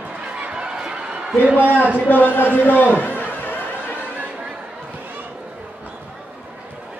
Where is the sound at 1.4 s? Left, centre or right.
Right.